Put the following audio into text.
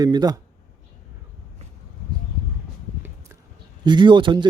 됩니다. 6.25 전쟁.